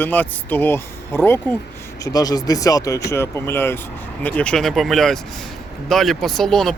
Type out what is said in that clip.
11-го року, чи навіть з 10-го, якщо я не помиляюсь. Далі по салону.